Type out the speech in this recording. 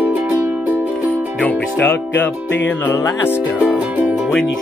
Don't be stuck up in Alaska when you